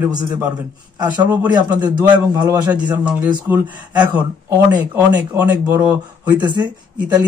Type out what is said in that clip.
পৌঁছতে পারবেন। আর সর্বোপরি আপনাদের দোয়া এবং ভালোবাসায় জিসান বাংলা স্কুল এখন অনেক অনেক অনেক বড় হইতেছে। ইতালি।